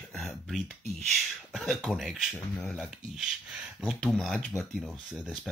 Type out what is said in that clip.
British connection, like ish, not too much, but you know, the